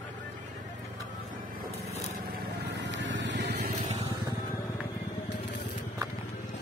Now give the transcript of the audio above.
(no speech)